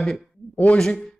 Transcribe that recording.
Hoje,